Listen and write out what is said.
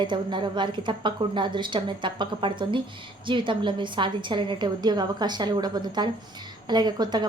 అయితే ఉన్నారో వారికి తప్పకుండా అదృష్టం అనేది తప్పక పడుతుంది. జీవితంలో మీరు సాధించాలనేట ఉద్యోగ అవకాశాలు కూడా పొందుతారు. అలాగే కొత్తగా.